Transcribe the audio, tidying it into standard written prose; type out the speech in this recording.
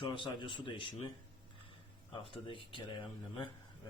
Şu an sadece su değişimi, haftada iki kere yemleme.